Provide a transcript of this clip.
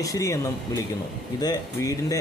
എന്നും വിളിക്കുന്നു. ഇത് വീടിന്റെ